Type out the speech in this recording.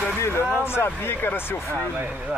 Jamílio, eu não sabia que era seu filho.